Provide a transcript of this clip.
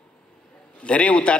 धेरै उतार।